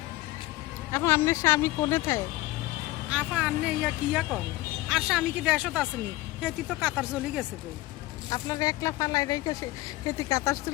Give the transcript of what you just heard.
এখন আপনার স্বামী কোনে থাকে? আপা আন্নে ইয়া কিয়া কন, আর স্বামী কি দেশত আসেনি? হেতি তো কাতার চলি গেছে কই। আপনার একলা ফালাই রেখে হেতি কাতার।